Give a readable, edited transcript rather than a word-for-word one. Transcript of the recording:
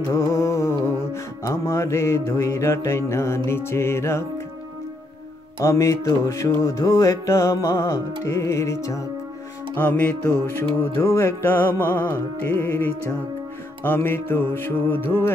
আমারে ধইরা টাইনা নিচে রাখ। আমি তো শুধু একটা মাটির চাক, আমি তো শুধু একটা মাটির চাক, আমি তো শুধু।